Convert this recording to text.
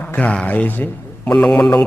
Gawe sih meneng-meneng.